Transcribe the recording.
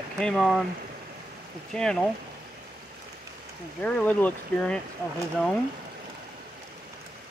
Came on the channel with very little experience of his own.